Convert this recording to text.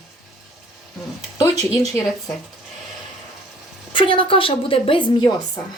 той чи інший рецепт. Пшоняна каша буде без м'яса.